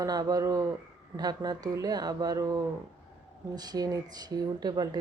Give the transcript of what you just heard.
আবারও ঢাকনা তুলে আবারও মিশিয়ে নিচ্ছি, উল্টে পাল্টে।